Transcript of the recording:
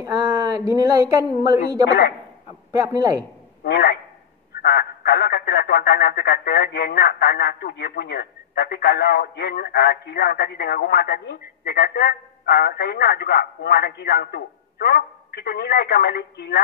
Dinilaikan melalui jabatan pihak penilai. Nilai. Kalau katalah tuan tanah tu kata dia nak tanah tu dia punya. Tapi kalau dia kilang tadi dengan rumah tadi, dia kata saya nak juga rumah dan kilang tu. So, kita nilaikan balik kilang.